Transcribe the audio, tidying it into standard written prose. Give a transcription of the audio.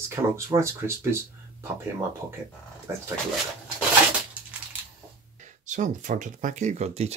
It's Kellogg's Rice Krispies Puppy in My Pocket. Let's take a look. So on the front of the packet, you've got